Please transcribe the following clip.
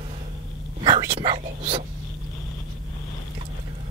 Marshmallows.